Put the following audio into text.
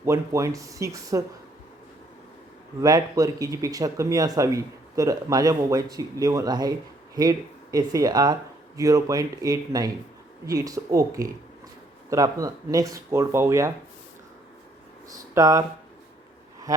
1.6 watt per kgपेक्षा कमी असावी. तर माझ्या मोबाईलची लेवल आहे head SAR 0.89, म्हणजे it's okay. तर आपण नेक्स्ट कोड पाहूया. स्टार.